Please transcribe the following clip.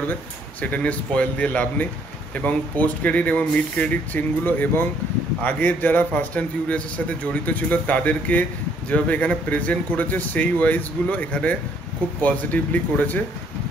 সেটা নিয়ে স্পয়েল দিয়ে লাভ নেই। এবং পোস্ট ক্রেডিট এবং মিড ক্রেডিট সিনগুলো এবং আগের যারা ফাস্ট অ্যান্ড ফিউরিয়াসের সাথে জড়িত ছিল তাদেরকে যেভাবে এখানে প্রেজেন্ট করেছে সেই ওয়াইজগুলো এখানে খুব পজিটিভলি করেছে।